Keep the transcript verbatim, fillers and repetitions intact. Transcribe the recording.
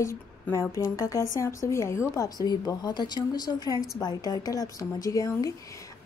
मैं प्रियंका, कैसे हैं आप सभी? I hope आप सभी बहुत अच्छे होंगे। So friends, by title आप समझ ही गए होंगे।